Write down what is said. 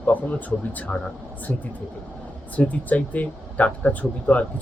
কখনো ছবি ছাড়া, স্মৃতি থেকে। স্মৃতির চাইতে টাটকা ছবি তো আর কিছু।